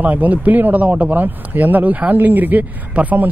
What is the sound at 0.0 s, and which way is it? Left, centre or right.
Speech, right.